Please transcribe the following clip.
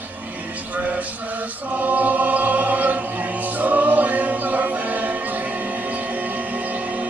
Each Christmas card beats so imperfectly.